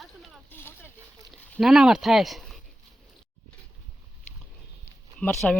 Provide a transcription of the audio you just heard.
ના ના, અમારે થાય છે. મરસા.